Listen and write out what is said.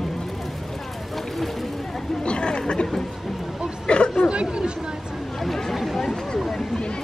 Стойка начинается.